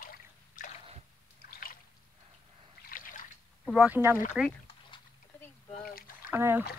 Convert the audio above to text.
We're walking down the creek. Look at these bugs. I know.